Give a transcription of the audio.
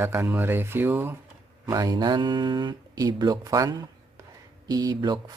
Akan mereview mainan iBlock Fun.